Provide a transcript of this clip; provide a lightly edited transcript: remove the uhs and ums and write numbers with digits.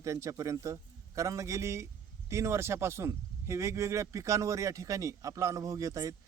त्यांच्यापर्यंत, कारण गेली 3 वर्षापासून हे वेगवेगळ्या पिकांवर या ठिकाणी आपला अनुभव घेत आहेत.